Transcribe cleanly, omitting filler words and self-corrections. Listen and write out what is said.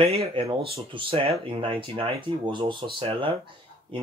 And also to sell in 1990, was also a seller. In